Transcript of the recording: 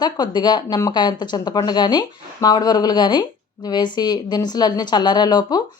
కొద్దిగా నిమ్మకాయ అంత చింతపండు కానీ మామిడి వరుగులు కానీ వేసి దినుసులన్నీ చల్లారేలోపు.